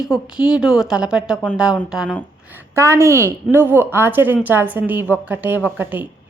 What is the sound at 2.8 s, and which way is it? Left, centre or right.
A woman's voice, centre.